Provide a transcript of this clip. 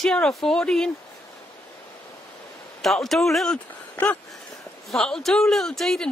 Sierra 14. That'll do, little. That'll do, little D.